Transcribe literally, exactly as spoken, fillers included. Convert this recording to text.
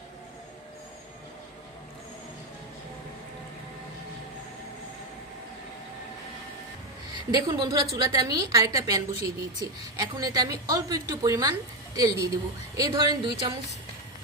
দেখুন বন্ধুরা, চুলাতে আমি আরেকটা প্যান বসিয়ে দিয়েছি। এখন এতে আমি অল্প একটু পরিমাণ তেল দিয়ে দেবো। এই ধরেন দুই চামচ।